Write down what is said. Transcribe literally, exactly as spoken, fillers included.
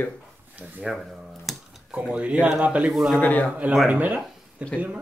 Pero, tío, pero... Como diría en la película, Yo quería. En la Bueno. primera de Spider-Man.